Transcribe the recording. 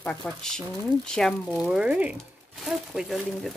Pacotinho de amor. Olha coisa linda.